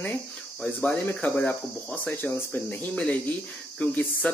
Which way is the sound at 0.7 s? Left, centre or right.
Left.